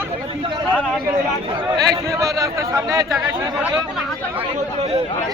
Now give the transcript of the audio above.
এই শুয়ে পড়, রাস্তার সামনে চাকায় শুয়ে পড়।